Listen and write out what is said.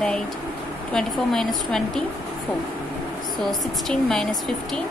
Right, 24 minus 20, 4. So 16 minus 15.